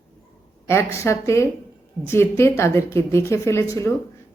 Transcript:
একসাথে যেতে তাদেরকে দেখে ফেলেছিল।